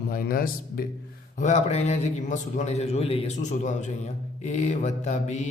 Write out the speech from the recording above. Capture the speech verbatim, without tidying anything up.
Minus બે. હવે આપણે અહીંયા જે કિંમત શોધવાની છે જોઈ લઈએ. શું શોધવાનું છે અહીંયા? એ વત્તા બી.